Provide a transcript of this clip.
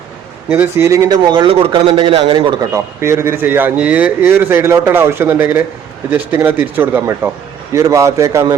ഇത് സീലിങ്ങിന്റെ മുകളിൽ കൊടുക്കണമെന്നുണ്ടെങ്കിൽ അങ്ങനെയും കൊടുക്കട്ടോ. അപ്പോൾ ഈ ഒരു ഇതിൽ ചെയ്യാം. ഇനി ഈ ഒരു സൈഡിലോട്ടാണ് ആവശ്യമെന്നുണ്ടെങ്കിൽ ജസ്റ്റ് ഇങ്ങനെ തിരിച്ചു കൊടുത്താൽ കേട്ടോ. ഈ ഒരു ഭാഗത്തേക്കാണെന്നുണ്ടെങ്കിൽ.